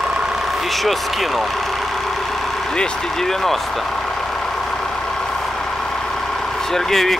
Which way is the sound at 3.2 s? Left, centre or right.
Centre.